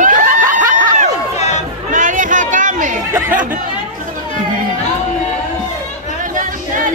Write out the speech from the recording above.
Malia Hakame.